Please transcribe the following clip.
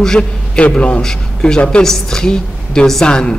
Et blanche, que j'appelle strie de Zahn.